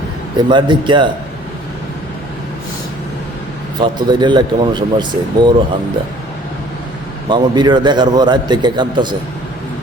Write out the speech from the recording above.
এই মার দিক ফাত্ত একটা মানুষ মারছে, বড় হান্দা। মামা ভিডিওটা দেখার পর রাত থেকে কাঁদতেছে।